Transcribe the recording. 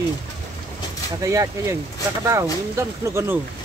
Ha ka ïaid ka ïeng, ta ka daw ngim don kano kano.